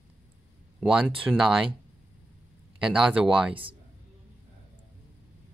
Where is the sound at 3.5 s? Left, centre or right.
Centre.